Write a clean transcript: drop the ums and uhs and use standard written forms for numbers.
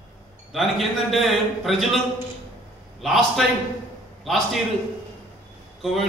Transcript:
దానికి ఏంటంటే ప్రజలు last year Covid.